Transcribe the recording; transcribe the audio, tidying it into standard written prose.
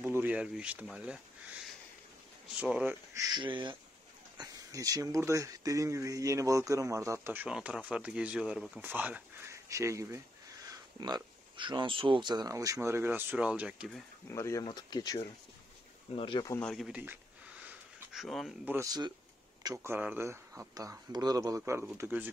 Bulur yer büyük ihtimalle. Sonra şuraya geçeyim. Burada dediğim gibi yeni balıklarım vardı. Hatta şu an o taraflarda geziyorlar, bakın fare şey gibi. Bunlar şu an soğuk zaten, alışmaları biraz süre alacak gibi. Bunları yem atıp geçiyorum. Bunlar Japonlar gibi değil. Şu an burası çok karardı. Hatta burada da balık vardı. Burada gözük.